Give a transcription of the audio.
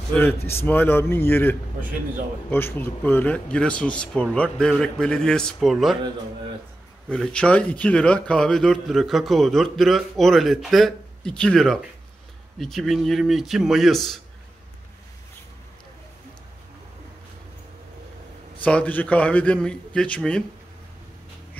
Evet, İsmail abinin yeri. Hoş geldiniz abi. Hoş bulduk böyle. Giresunsporlar, Devrek Belediye Sporlar. Evet abi, evet. Böyle çay 2 lira, kahve 4 lira, kakao 4 lira, Oralet'te 2 lira. 2022 Mayıs. Sadece kahvede mi geçmeyin.